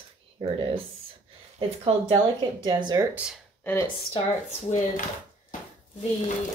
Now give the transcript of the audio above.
Here it is. It's called Delicate Desert, and it starts with the